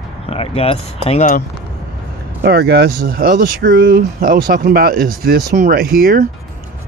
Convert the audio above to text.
All right, guys, hang on. All right, guys, the other screw I was talking about is this one right here.